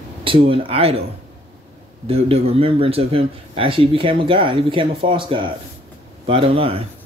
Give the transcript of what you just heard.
To an idol. The remembrance of him actually became a god. He became a false god. Bottom line.